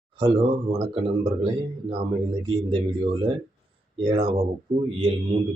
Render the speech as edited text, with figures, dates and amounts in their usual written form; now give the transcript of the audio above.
Hello, வணக்கம் நண்பர்களே. நாம் இன்றைக்கி இந்த வீடியோவில் 7ஆம் வகுப்பு இயல் 3.